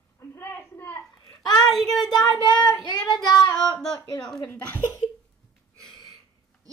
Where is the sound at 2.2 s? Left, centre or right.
Left.